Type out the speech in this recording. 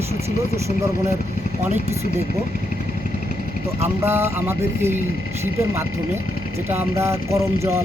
ছিল যে সুন্দরবনের অনেক কিছু দেখব। তো আমরা আমাদের এই শিপের মাধ্যমে, যেটা আমরা করমজল,